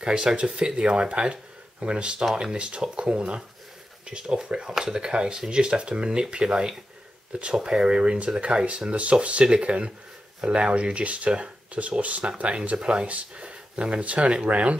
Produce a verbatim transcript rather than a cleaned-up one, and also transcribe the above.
Okay, so to fit the iPad, I'm going to start in this top corner, just offer it up to the case, and you just have to manipulate the top area into the case, and the soft silicone allows you just to, to sort of snap that into place. And I'm going to turn it round.